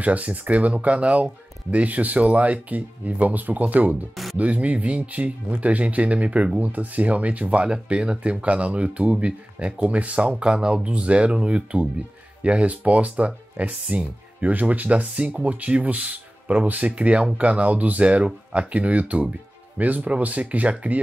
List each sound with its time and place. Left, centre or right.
0.0 s speech: right